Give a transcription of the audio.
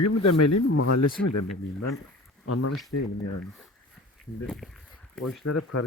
Mü demeliyim, Mahallesi mi demeliyim? Ben anlamış değilim yani. Şimdi o işler hep karışık.